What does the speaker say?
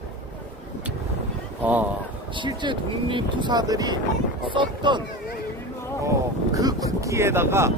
실제 독립투사들이 썼던 그 국기에다가.